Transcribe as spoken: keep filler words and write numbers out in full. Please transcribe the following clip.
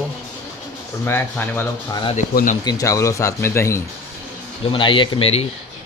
और मैं खाने वाला हूँ खाना। देखो नमकीन चावल और साथ में दही जो बनाई है कि मेरी।